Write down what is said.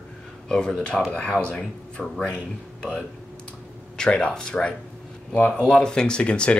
over the top of the housing for rain, but trade-offs, right? A lot of things to consider.